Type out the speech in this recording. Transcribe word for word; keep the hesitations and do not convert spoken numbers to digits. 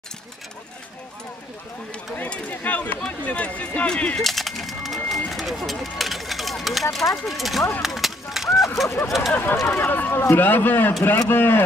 Brawo, brawo!